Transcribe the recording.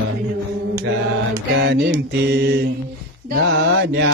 का निम्ति। धन्य।